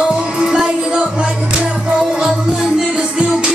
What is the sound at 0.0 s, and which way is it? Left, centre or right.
Music, centre.